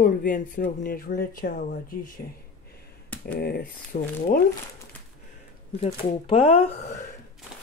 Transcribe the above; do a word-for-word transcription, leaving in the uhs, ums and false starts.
Sól, więc również wleciała dzisiaj sól w zakupach.